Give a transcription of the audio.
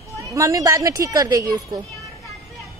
Mummy बाद में ठीक कर देगी उसको।